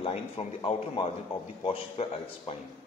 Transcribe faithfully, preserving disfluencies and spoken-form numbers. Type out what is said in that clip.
Line from the outer margin of the posterior iliac spine.